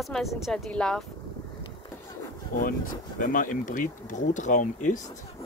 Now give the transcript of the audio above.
Erstmal sind ja die Larven. Und wenn man im Brutraum ist,